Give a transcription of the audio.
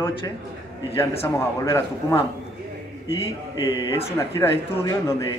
Y ya empezamos a volver a Tucumán. Y es una gira de estudio en donde